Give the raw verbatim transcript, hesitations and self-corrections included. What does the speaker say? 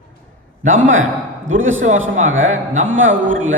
நம்ம துரதிருஷ்டவசமாக நம்ம ஊரில்.